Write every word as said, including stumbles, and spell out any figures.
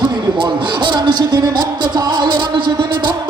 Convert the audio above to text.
নির্মল। ওরা নিশিদিনে মন্দ চায়, ওরা নিশিদিনে দ্বন্দ্ব।